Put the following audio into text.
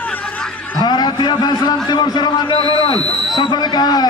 और फैसला अंतिम और मान्य सफल का।